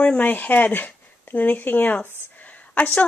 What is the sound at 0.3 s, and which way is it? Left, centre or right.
Speech, left.